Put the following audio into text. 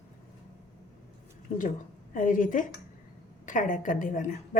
જો, આવી રીતે ખાડા કરી દેવાના.